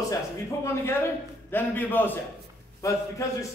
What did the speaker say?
If you put one together, then it'd be a BOSAP. But because they're